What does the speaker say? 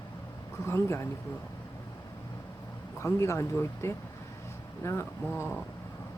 그 관계 아니고요. 관계가 안 좋을 때나 뭐.